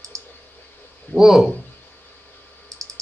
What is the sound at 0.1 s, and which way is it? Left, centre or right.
Clicking, right.